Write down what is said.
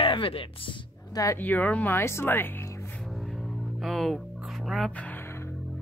Evidence that you're my slave. Oh, crap.